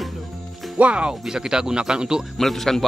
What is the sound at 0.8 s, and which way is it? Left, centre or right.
Speech, right.